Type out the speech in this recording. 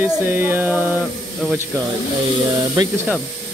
It's a what you call it? A break this cup.